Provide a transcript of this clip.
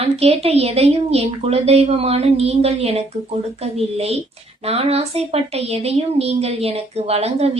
நான் கேட்ட எதையும் என் குலதெய்வமான நீங்கள் எனக்கு கொடுக்கவில்லை. நான் ஆசைப்பட்ட எதையும் நீங்கள் எனக்கு வழங்கவில்லை.